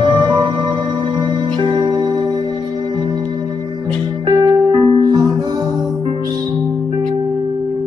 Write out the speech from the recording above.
Hollows.